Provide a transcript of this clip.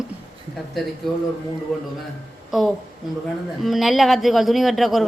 கத்தரிக்கோல் ஒரு 3 கொண்டு. ஓ. 3 வேணும் தானே? நல்ல கத்திரிக்கோள், துணி வெட்டுற ஒரு.